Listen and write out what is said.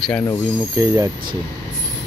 অভিমুখে যাচ্ছে।